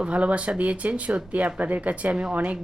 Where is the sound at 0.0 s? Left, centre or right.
Right.